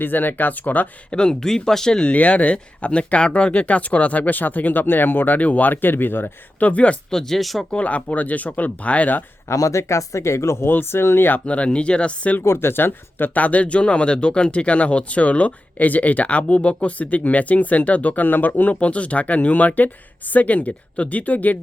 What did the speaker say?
ডিজাইনের কাজ করা এবং দুই পাশের লেয়ারে আপনার কাটওয়ার্কের কাজ করা থাকবে, সাথে কিন্তু আপনার এমব্রয়ডারি ওয়ার্কের ভিতরে। তো ভিউয়ার্স, তো যে সকল আপুরা, যে সকল ভাইরা আমাদের কাছ থেকে এগুলো হোলসেল নিয়ে আপনারা নিজেরা সেল করতে চান, তো তাদের জন্য আমাদের দোকান ঠিকানা হলো এই যে এইটা, আবু বকর সিদ্দিক ম্যাচিং সেন্টার, দোকান number 49, Dhaka new market, second gate. তো দ্বিতীয় গেট।